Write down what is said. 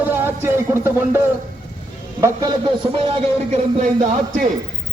ஆட்சியை கொடுத்துக் கொண்டு மக்களுக்கு சுமையாக இருக்கின்ற இந்த ஆட்சி.